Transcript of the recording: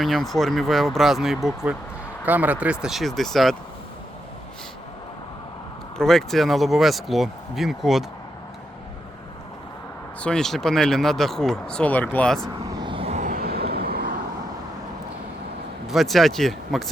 В формі V-образної букви. Камера 360. Провекція на лобове скло, VIN-код. Сонячні панелі на даху Solar Glass. 20.